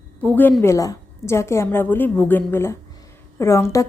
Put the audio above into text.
বুগেনবেলা, যাকে আমরা বলি বুগেনবেলা। রংটা।